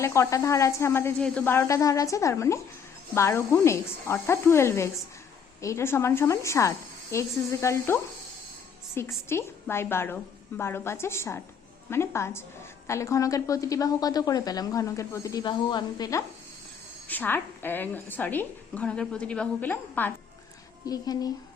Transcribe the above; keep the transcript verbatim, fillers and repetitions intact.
তাহলে কটা ধার আছে আমাদের? যেহেতু বারোটা ধার আছে, তার মানে বারো গুণ এক্স, অর্থাৎ টুয়েলভ এক্স। এইটা সমান সমান ষাট। X is equal to sixty by বারো, বারো পাঁচে ষাট, মানে পাঁচ। তাহলে ঘনকের প্রতিটি বাহু কত করে পেলাম? ঘনকের প্রতিটি বাহু আমি পেলাম ষাট, সরি, ঘনকের প্রতিটি বাহু পেলাম পাঁচ। লিখে নি।